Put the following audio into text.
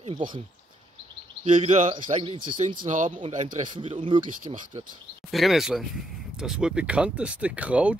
In Wochen wir wieder steigende Inzidenzen haben und ein Treffen wieder unmöglich gemacht wird. Brennnessel, das wohl bekannteste Kraut.